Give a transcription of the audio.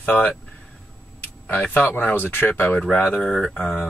I thought when I was a trip I would rather